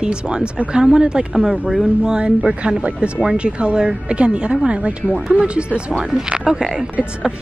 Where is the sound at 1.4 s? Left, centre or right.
Centre.